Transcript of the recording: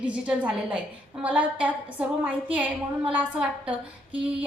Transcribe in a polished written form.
Digital झालेलं आहे. मला त्यात सर्व माहिती आहे, म्हणून मला असं वाटतं की.